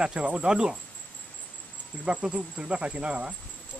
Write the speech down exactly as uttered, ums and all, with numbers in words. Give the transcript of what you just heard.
ထပါတော့ဒူဒီဘကတူဒီဘဖာရှင်လာပါ။